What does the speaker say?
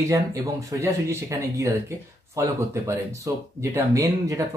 যান এবং সোজাসুজি সেখানে গিয়ে তাদেরকে ফলো করতে পারেন। সো যেটা মেন যেটা